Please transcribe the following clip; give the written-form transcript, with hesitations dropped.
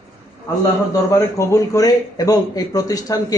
আল্লাহর দরবারে কবুল করে এবং এই প্রতিষ্ঠানকে।